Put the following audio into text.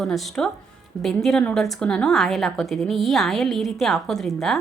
ಅಷ್ಟು ಬೆಂದಿರೋ ನೂಡಲ್ಸ್ಗೂ ನಾನು ಆಯಿಲ್ ಹಾಕೋತಿದ್ದೀನಿ. ಈ ಆಯಿಲ್ ಈ ರೀತಿ ಹಾಕೋದ್ರಿಂದ.